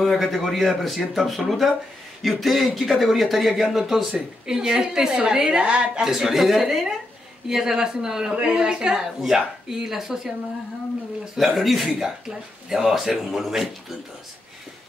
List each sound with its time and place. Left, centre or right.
0.0 s a woman's voice: centre
6.0 s a woman's voice: centre
11.3 s a woman's voice: centre